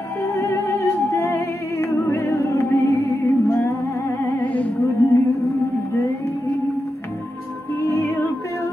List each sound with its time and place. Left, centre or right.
0.2 s music: left
4.4 s music: left
7.8 s music: left